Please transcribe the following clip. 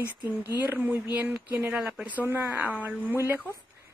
Distinguir muy bien quién era la persona muy lejos.